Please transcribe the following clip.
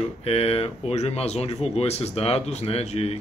Hoje o Imazon divulgou esses dados, né, de